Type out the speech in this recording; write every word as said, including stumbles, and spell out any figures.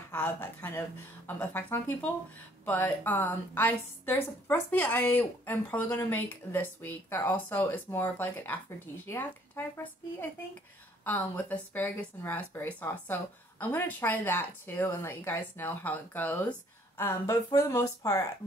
Have that kind of um, effect on people. But um, I there's a recipe I am probably going to make this week that also is more of like an aphrodisiac type recipe, I think, um, with asparagus and raspberry sauce. So I'm going to try that too and let you guys know how it goes. Um, but for the most part,